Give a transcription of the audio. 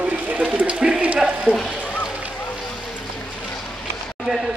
Natuurlijk Brigitte Moes.